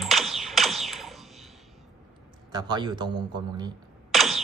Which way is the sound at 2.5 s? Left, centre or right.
Centre.